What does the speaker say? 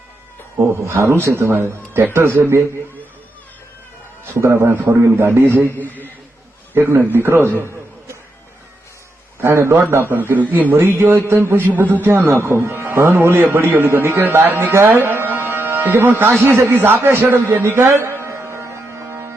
ઓહો, સારું છે તમારે, ટ્રેક્ટર છે બે, છોકરા પાસે ફોર વ્હીલ ગાડી છે, એકનો એક દીકરો છે. એને દોઢ ડાપણ કર્યું, એ મરી ગયો હોય તમે પછી બધું ક્યાં નાખો? હન ઓલી બળીઓ લીધો, નીકળ બહાર નીકળ. એ કે પણ કાશી છે કે જાપે શડમ છે, નીકળ.